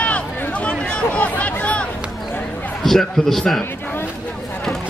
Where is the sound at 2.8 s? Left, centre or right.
Centre.